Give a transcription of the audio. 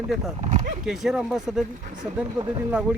देतात. केशर आंबा सदन पद्धतीने लागवड.